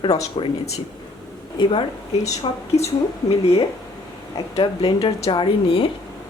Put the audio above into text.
রস করে নিয়েছি। এবার এই সব কিছু মিলিয়ে একটা ব্লেন্ডার জারে নিয়ে।